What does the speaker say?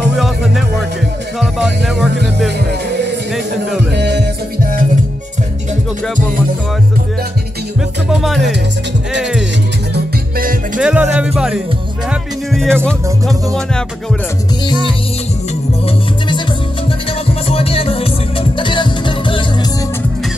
We also networking. It's all about networking and business, nation building. Let me go grab one of my cards up there. Mr. Bomani, hey. Say hello to everybody. Say Happy New Year. Welcome to One Africa with us.